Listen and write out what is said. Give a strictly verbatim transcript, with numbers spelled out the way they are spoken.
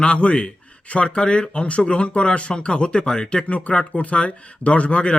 না হয়ে সরকারের অংশগ্রহণ করার সংখ্যা হতে পারে টেকনোক্রাট কোঠায় দশ ভাগের।